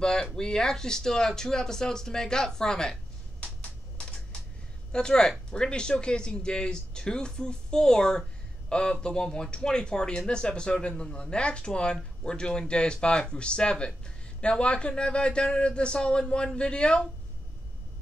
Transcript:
But we actually still have 2 episodes to make up from it. That's right, we're going to be showcasing days 2 through 4 of the 1.20 party in this episode, and then the next one, we're doing days 5 through 7. Now, why couldn't I have done this all in one video?